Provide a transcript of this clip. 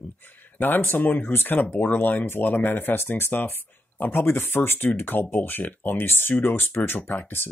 Now, I'm someone who's kind of borderline with a lot of manifesting stuff. I'm probably the first dude to call bullshit on these pseudo-spiritual practices.